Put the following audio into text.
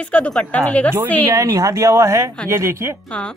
इसका दुपट्टा मिलेगा। जो डिजाइन यहाँ दिया हुआ है ये देखिए। हाँ।